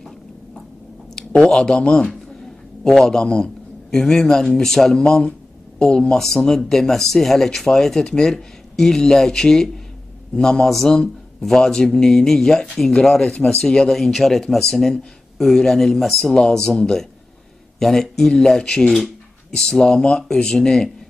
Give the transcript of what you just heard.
O adamın ümumən müsəlman olmasını deməsi hələ kifayət etmir, illə ki, namazın vacibliyini ya iqrar etməsi, ya da inkar etməsinin öyrənilməsi lazımdır. Yəni, illə ki, İslama özünü